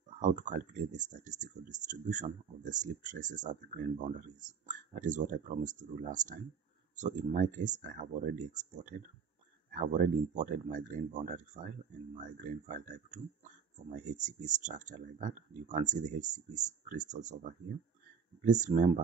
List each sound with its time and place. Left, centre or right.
0.2 s speech: right
9.8 s speech: right